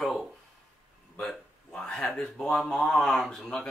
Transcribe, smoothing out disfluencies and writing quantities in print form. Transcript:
But while I had this boy in my arms, I'm not